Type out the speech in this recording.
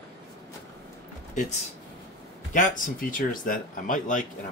It's got some features that I might like and I